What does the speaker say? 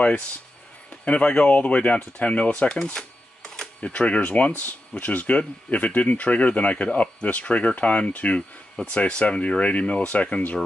Twice. And if I go all the way down to 10 milliseconds, it triggers once, which is good. If it didn't trigger, then I could up this trigger time to, let's say, 70 or 80 milliseconds or